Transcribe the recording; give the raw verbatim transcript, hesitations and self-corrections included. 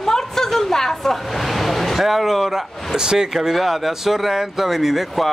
Morso sul naso. E allora, se capitate a Sorrento, venite qua.